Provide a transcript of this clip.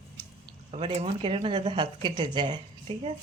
আবার এমন কেটে না যাতে হাত কেটে যায়, ঠিক আছে?